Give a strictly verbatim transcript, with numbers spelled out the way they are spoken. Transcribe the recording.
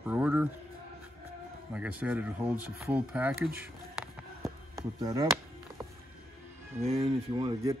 Order. Like I said, it holds a full package. Flip that up. And then if you want to get